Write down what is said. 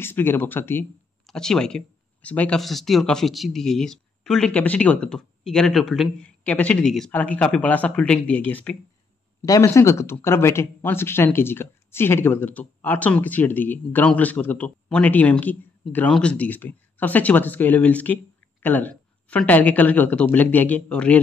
Speed gear box आती है। अच्छी बाइक है, वैसे बाइक काफ़ी सस्ती और काफ़ी अच्छी दी गई है। Fuel tank capacity की बात करता हूँ, 11 litre fuel tank capacity दी गई। हालांकि काफ़ी बड़ा सा फ्यूल टैंक दिया गया इस पर। डायमेंशन की बात करता हूँ, कर्व वेट है 169 kg का। सी हेड की बात करता हूँ, 800 mm की सी हेड दी गई। ग्राउंड क्लियरेंस की बात करता हूँ, 180 mm की ग्राउंड क्लियरेंस दी गई इस पर। सबसे अच्छी बात है इसके एलो व्हील्स के colour, front tyre के कलर की बात करता हूँ ब्लैक दिया गया और रेयर।